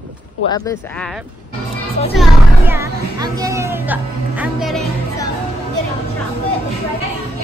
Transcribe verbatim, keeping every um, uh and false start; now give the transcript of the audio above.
Wherever it's at. So yeah, I'm getting, I'm getting some, I'm getting chocolate. It's right.